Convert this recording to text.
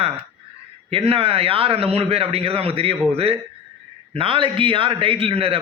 என்ன, யார் அந்த 3 பேர் அப்படிங்கிறது நமக்கு தெரிய போகுது. நாளைக்கு யார் டைட்டில் வின்னர்?